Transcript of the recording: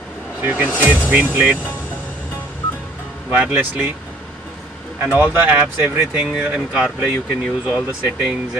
So you can see it's been played wirelessly, and all the apps, everything in CarPlay you can use, all the settings.